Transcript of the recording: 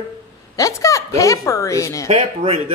That's got pepper in it. Pepper in it.